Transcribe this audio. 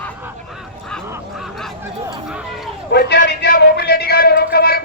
బొజ్జ విద్యా ఓబుల్రెడ్డి గారు.